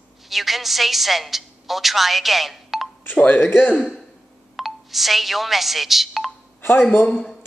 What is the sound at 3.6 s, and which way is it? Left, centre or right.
Speech, left.